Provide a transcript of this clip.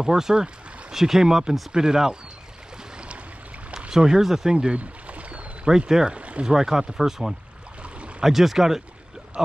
Horser, she came up and spit it out. So here's the thing, dude. Right there is where I caught the first one. I just got it.